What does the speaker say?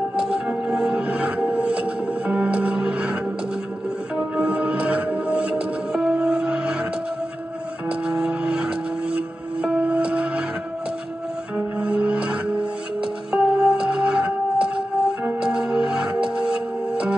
(no speech)